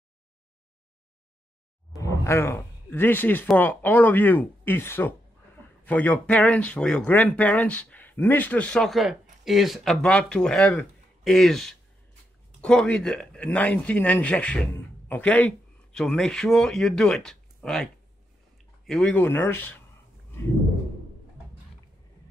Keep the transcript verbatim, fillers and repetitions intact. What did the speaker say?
Alors, this is for all of you, if so. For your parents, for your grandparents, Mister Soccer is about to have his COVID nineteen injection, okay? So make sure you do it, right? Here we go, nurse.